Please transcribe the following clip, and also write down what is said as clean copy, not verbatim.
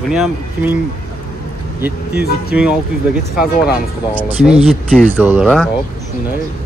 Buni ham 2700, 2600 larga chiqazib yuboramiz, xudo xohlasa. 2700 dollar, ha? Hop, shunday.